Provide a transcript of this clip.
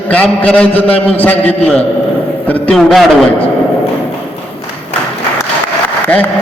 काम करायचं नाही म्हणून सांगितलं तर तेवढं अडवायचं. काय?